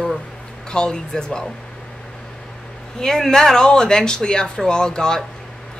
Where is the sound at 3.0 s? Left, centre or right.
Centre.